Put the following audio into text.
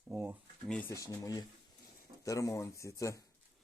О, місячні мої термонці. Це.